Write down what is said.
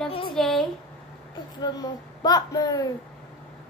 Today from Batman.